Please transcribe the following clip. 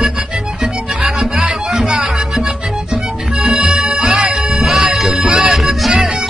Marcando la diferencia.